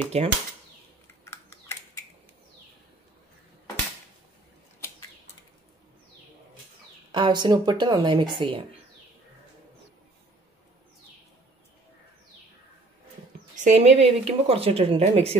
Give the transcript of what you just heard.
ഒഴിക്കാം. ആവശ്യത്തിന് ഉപ്പിട്ട് നന്നായി മിക്സ് ചെയ്യാം. സേമിയ വേവിക്കുമ്പോൾ കുറച്ചിട്ടിട്ടുണ്ട്, മിക്സി.